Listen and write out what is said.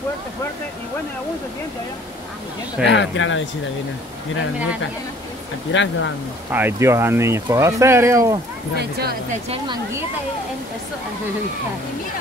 Fuerte, fuerte, y bueno, aún se siente allá. Sí. A tirar la vecina, mira. Mira la niñita. A tirarse van. Ay, Dios, la niña, cosa seria, vos. Se echó el manguita y empezó.